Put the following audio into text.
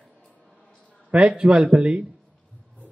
Baik jual beli.